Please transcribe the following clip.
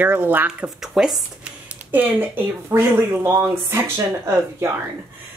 Lack of twist in a really long section of yarn.